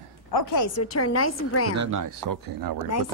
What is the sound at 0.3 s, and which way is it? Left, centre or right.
A woman's voice, left.